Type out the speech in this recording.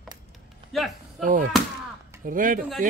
Yes. Oh, red.